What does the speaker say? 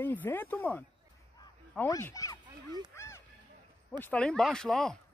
Tem vento, mano. Aonde? Ali. Oxe, tá lá embaixo, lá, ó.